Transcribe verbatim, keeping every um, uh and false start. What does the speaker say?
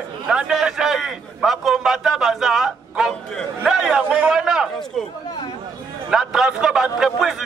Na D G I bakombata baza nde yango wana na Transco, baentreprise.